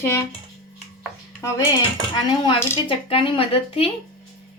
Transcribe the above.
છે. હવે આને હું આવી રીતે ચક્કાની મદદથી.